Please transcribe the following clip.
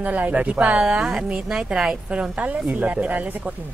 La equipada Midnight trae frontales y laterales de cortina.